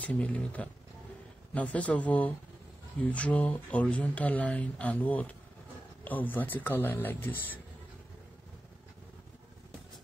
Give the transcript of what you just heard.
Millimeter. Now first of all, you draw horizontal line and what? A vertical line like this.